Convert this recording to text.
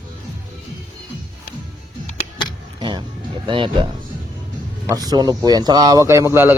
Ayan, ito na ito. Masusunog po yan. Tsaka huwag kayo maglalagay.